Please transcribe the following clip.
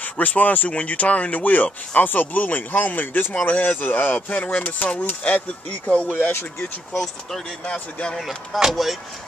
Responds to when you turn the wheel. Also, BlueLink, HomeLink. This model has a panoramic sunroof. Active Eco will actually get you close to 38 miles a gallon on the highway.